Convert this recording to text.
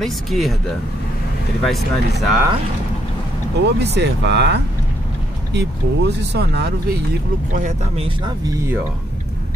Esquerda. Ele vai sinalizar, observar e posicionar o veículo corretamente na via, ó.